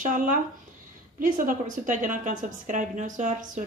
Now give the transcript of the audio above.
Insha Allah, please haddaa ku cusubtaa channelkan, subscribe noo saar. Soo.